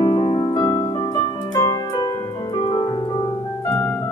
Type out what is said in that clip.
(no speech)